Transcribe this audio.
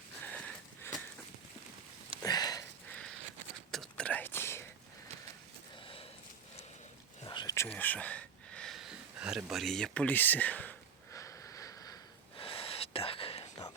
Тут третій. Я вже чую, що грибарі є по лісі. Так, добре.